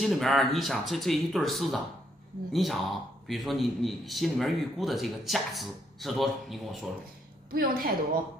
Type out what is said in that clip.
心里面你想这一对狮子，你想啊，比如说你心里面预估的这个价值是多少？你跟我说说。不用太多。